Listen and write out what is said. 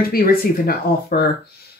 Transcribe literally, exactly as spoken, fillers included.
To be receiving an offer.